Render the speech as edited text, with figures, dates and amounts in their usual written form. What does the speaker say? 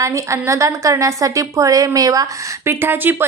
आणि अन्नदान करण्यासाठी फळे, मेवा, पिठाची.